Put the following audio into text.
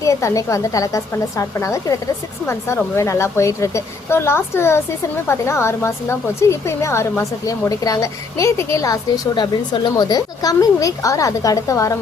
அன்னைக்கு வந்து டெலிகாஸ்ட் பண்ண ஸ்டார்ட் பண்ணாங்க. கிட்டத்தட்ட 6 மந்த்ஸாக ரொம்பவே நல்லா போயிட்டு இருக்கு. ஸோ லாஸ்ட் சீசனுமே பார்த்தீங்கன்னா 6 மாதம் தான் போச்சு. இப்பயுமே 6 மாசத்துலயே முடிக்கிறாங்க. நேற்றுக்கே last day shoot அப்படின்னு சொல்லும் போது coming week R அதுக்கு அடுத்த வாரம்.